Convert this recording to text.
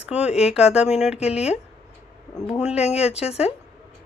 इसको एक आधा मिनट के लिए भून लेंगे अच्छे से।